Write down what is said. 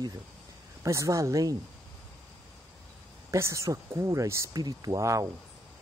Mas vá além. Peça sua cura espiritual.